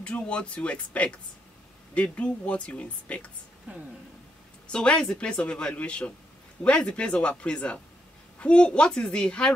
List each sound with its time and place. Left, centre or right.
0.0 s speech: centre
3.7 s a woman's voice: right
4.7 s speech: centre